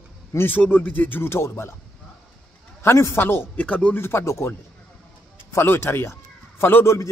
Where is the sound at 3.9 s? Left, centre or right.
Left.